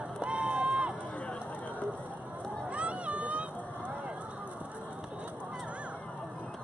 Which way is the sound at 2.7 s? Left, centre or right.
Right.